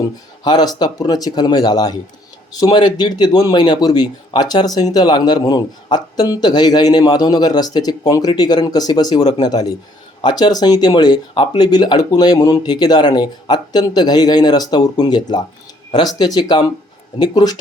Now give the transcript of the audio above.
हा रस्ता पूर्ण चिखलमय झाला आहे. सुमारे 1.5 ते 2 महिन्यापूर्वी आचारसंहिता लागणार म्हणून अत्यंत घाईघाईने माधवनगर रस्त्याचे काँक्रिटीकरण कसेबसे उरकण्यात आले. आचारसंहितेमुळे आपले बिल अडकू नये म्हणून ठेकेदाराने अत्यंत घाईघाईने रस्ता उरकून घेतला. रस्त्याचे काम निकृष्ट.